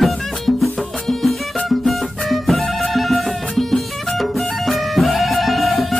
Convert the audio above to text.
(no speech)